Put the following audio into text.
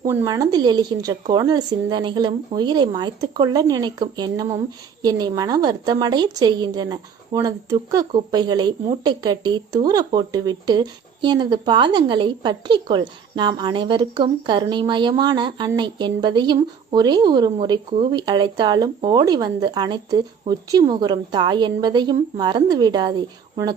உன் மனதில் எழுகின்ற கோணல் சிந்தனைகளும் உயிரை மாய்த்து கொள்ள நினைக்கும் எண்ணமும் என்னை மன வருத்தமடையச் செய்கின்றன. உனது துக்க குப்பைகளை மூட்டை கட்டி தூர போட்டுவிட்டு எனது பாதங்களை பற்றிக்கொள். நாம் அனைவருக்கும் கருணைமயமான அன்னை என்பதையும் ஒரே ஒரு முறை கூவி அழைத்தாலும் ஓடி வந்து அணைத்து உச்சி முகரும் தாய் என்பதையும் மறந்து விடாதே. உனக்கு.